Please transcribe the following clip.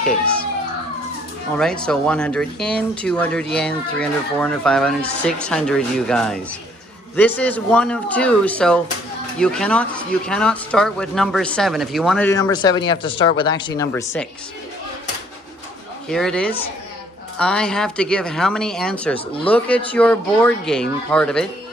Case. All right, so 100 yen, 200 yen, 300, 400, 500, 600, you guys. This is one of two, so you cannot start with number 7. If you want to do number 7, you have to start with actually number 6. Here it is. I have to give how many answers? Look at your board game part of it.